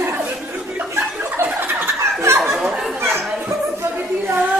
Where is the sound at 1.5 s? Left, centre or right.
Right.